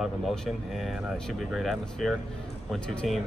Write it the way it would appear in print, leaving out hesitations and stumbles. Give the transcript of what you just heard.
Of emotion, and it should be a great atmosphere when two teams.